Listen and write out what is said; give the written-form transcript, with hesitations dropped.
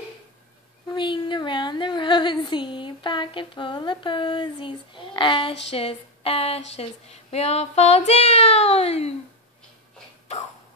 Ring around the rosy, pocket full of posies. Ashes, ashes, we all fall down.